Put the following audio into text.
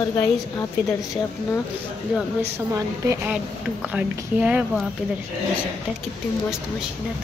और गाइस आप इधर से अपना जो आपने सामान पे add to cart किया है वो आप इधर से ले सकते हैं। कितनी मस्त मशीन है।